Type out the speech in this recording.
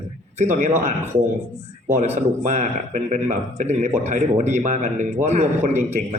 ซึ่งตอนนี้เราอ่านโครงบอกเลยสนุกมากอ่ะเป็นแบบเป็นหนึ่งในบทไทยที่ผมว่าดีมากอันหนึ่งเพราะว่ารวมคนเก่งๆมา